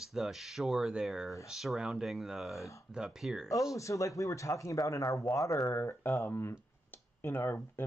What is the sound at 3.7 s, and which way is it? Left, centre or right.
Speech, left.